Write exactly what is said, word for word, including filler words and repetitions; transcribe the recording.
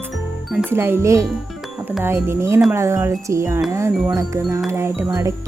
മനസ്സിലായില്ലേ? അപ്പോൾ ദാ ഇതിനെയും നമ്മളതുപോലെ ചെയ്യുകയാണ്. ഇത് കണക്ക് നാലായിട്ട് മടക്കി.